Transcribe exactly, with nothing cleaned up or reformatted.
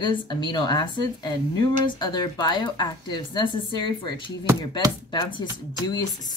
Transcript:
Amino acids, and numerous other bioactives necessary for achieving your best, bounciest, dewiest